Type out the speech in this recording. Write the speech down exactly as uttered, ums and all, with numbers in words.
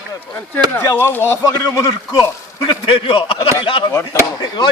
ഓഫാക്കിട്ട് മുമ്പ് എടുക്കുവോ? തരുവോ?